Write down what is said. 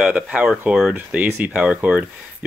The power cord, the AC power cord,